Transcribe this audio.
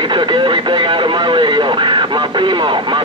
He took everything out of my radio. My PIMO, my